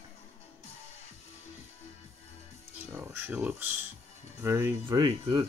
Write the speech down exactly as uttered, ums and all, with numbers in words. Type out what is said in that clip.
So she looks very, very good.